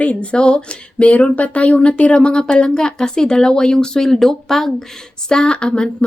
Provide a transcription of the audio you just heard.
So, meron pa tayong natira, mga palangga, kasi dalawa yung sweldo pag sa a month.